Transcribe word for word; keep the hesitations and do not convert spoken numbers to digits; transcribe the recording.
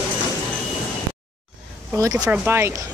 We're looking for a bike.